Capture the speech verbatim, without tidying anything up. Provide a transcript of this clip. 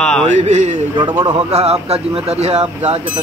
कोई भी गड़बड़ होगा आपका जिम्मेदारी है, आप जाके।